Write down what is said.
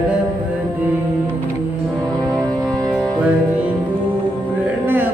கணபதே பரிபூரண.